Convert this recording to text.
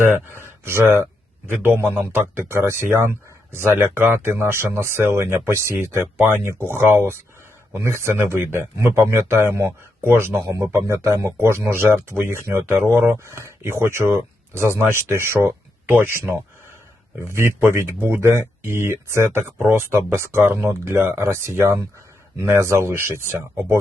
Це вже відома нам тактика росіян: залякати наше населення, посіяти паніку, хаос. У них це не вийде. Ми пам'ятаємо кожного, ми пам'ятаємо кожну жертву їхнього терору. І хочу зазначити, що точно відповідь буде, і це так просто безкарно для росіян не залишиться.